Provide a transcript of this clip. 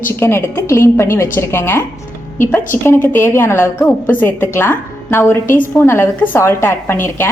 Chicken எடுத்து clean பண்ணி வச்சுருக்கேங்க. இப்போ சிக்கனுக்கு தேவையான அளவுக்கு உப்பு சேர்த்துக்கலாம். நான் 1 டீஸ்பூன் அளவுக்கு சால்ட் ஆட் பண்ணியிருக்கேன்.